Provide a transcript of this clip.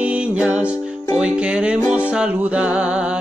Niñas, hoy queremos saludar.